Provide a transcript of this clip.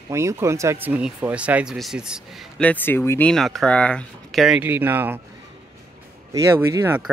When you contact me for a site visit, let's say within Accra, currently now, yeah, within Accra.